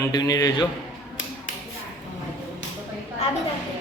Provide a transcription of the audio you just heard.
Continue રહેજો. આ બી.